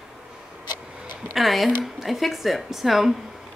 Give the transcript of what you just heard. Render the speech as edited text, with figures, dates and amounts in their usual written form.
And I fixed it, so.